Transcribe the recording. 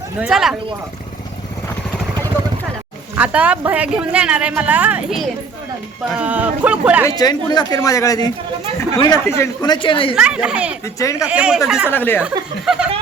चला, खाली बघून चला. आता भया घेऊन देणार आहे मला ही खुळखुळा. चेन कुणी घातली रे माझ्या गळ्यात? कुणी घातली चेन? कुणा चेन आहे? नाही, नाही. ती चेन घातल्यामुळे तर दिसायला लागली.